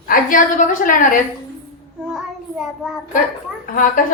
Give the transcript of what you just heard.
आजी आजोबा कशाला येणार आहेत? हा, कशा?